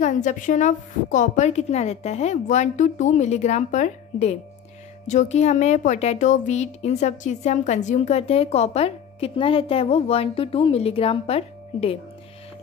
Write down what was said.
Consumption of copper कितना रहता है? 1 to 2 milligram per day, जो कि हमें पोटैटो, वीट इन सब चीज़ से हम कंज्यूम करते हैं। कॉपर कितना रहता है वो 1 to 2 milligram per day.